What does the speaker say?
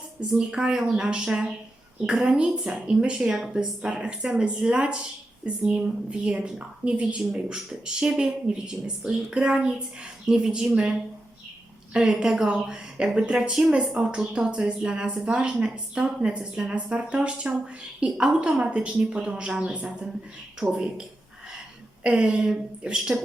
Znikają nasze granice i my się jakby chcemy zlać z nim w jedno. Nie widzimy już siebie, nie widzimy swoich granic, nie widzimy tego, jakby tracimy z oczu to, co jest dla nas ważne, istotne, co jest dla nas wartością i automatycznie podążamy za tym człowiekiem.